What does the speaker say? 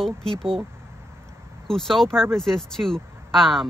People whose sole purpose is to